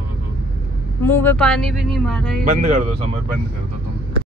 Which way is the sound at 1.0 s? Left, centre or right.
Centre.